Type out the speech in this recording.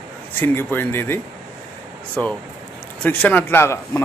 చినిగిపోయింది ఇది. So friction అట్లాగా మన.